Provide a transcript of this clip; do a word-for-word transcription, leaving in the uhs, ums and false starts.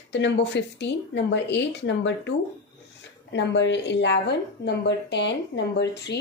तो number fifteen, number eight, number two, number eleven, number ten, number three.